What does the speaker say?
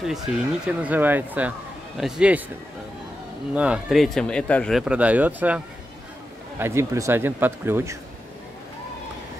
Или Серенити называется. Здесь на третьем этаже продается 1+1 под ключ.